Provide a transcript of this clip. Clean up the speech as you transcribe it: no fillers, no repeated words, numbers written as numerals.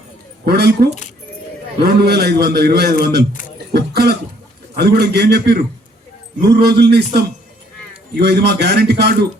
కోడలకు 2500, 2500 ఒక్కలకు. అది కూడా ఇంకేం చెప్పిర్రు, 100 రోజుల్ని ఇస్తాం, ఇగో ఇది మా గ్యారంటీ కార్డు.